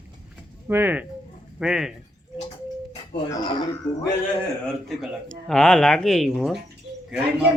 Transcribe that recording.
હે હે. આગળ પૂગે છે અડધી કલાક. હા, લાગે એવું હો. ઘેરમાં.